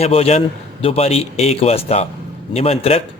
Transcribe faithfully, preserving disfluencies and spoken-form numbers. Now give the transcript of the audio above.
भोजन दुपारी एक वाजता. निमंत्रक.